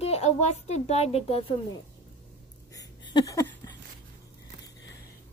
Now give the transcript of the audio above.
Get arrested by the government.